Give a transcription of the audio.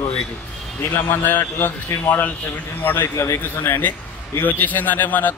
Vehicle. దీంట్లో మన దగ్గర 2016 మోడల్, 17 మోడల్ ఇట్లా వెహికల్స్ ఉన్నాయండి. ఇవి వచ్చేసి ఏంటంటే మనకు.